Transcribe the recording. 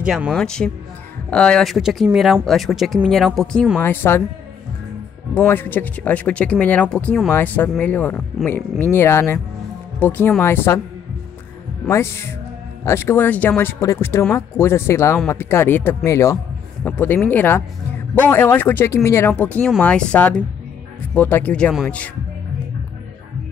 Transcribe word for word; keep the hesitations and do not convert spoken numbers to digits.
Diamante. Ah, eu acho que eu tinha que minerar, acho que eu tinha que minerar um pouquinho mais, sabe? Bom, acho que eu tinha que, acho que eu tinha que minerar um pouquinho mais, sabe? Melhor. Minerar, né? Um pouquinho mais, sabe? Mas acho que eu vou usar diamante pra poder construir uma coisa, sei lá, uma picareta melhor, pra poder minerar. Bom, eu acho que eu tinha que minerar um pouquinho mais, sabe? Vou botar aqui o diamante.